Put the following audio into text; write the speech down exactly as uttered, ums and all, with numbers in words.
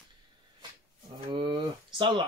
Uh, Salva.